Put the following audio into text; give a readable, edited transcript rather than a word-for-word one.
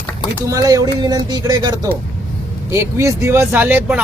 मी तुम्हाला एवढीच विनंती इकडे करतो, 21 दिवस झालेत पण.